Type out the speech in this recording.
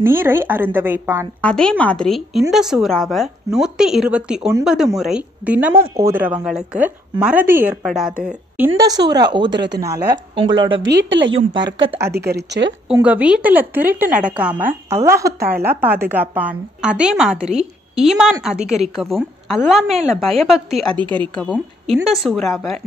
நீரை அருந்த வைப்பான். அதே மாதிரி இந்த சூறாவை 129 முறை தினமும் ஓதுறவங்களுக்கு மறதி ஏற்படாது. இந்த சூறா ஓதுறதுனால உங்களோட வீட்டுலயும் பர்க்கத் அதிகரிச்சு உங்க வீட்டுல திருட்டு நடக்காம அல்லாஹு தஆலா பாதுகாப்பான். அதே மாதிரி ஈமான் அதிகரிக்கவும் அல்லாஹ் மேல பயபக்தி அதிகரிக்கவும் இந்த சூறாவை